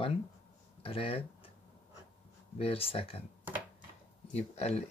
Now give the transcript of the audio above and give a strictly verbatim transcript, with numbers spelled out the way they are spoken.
واحد rad per second. يبقى ال.